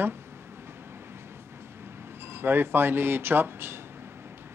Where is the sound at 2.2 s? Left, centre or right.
Right.